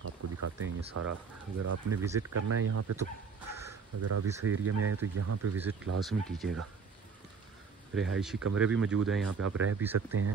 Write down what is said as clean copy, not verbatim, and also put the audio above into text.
आपको दिखाते हैं ये सारा। अगर आपने विज़िट करना है यहाँ पे तो अगर आप इस एरिया में आए तो यहाँ पे विज़िट लाजमी कीजिएगा। रिहायशी कमरे भी मौजूद हैं यहाँ पे, आप रह भी सकते हैं।